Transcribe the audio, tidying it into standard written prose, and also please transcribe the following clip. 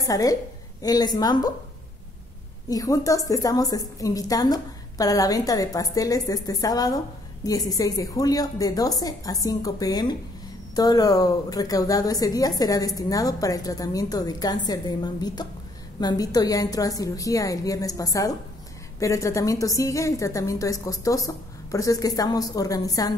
Zarel, él es Mambo, y juntos te estamos invitando para la venta de pasteles de este sábado 16 de julio de 12 a 5 p.m. Todo lo recaudado ese día será destinado para el tratamiento de cáncer de Mambito. Mambito ya entró a cirugía el viernes pasado, pero el tratamiento sigue, el tratamiento es costoso, por eso es que estamos organizando.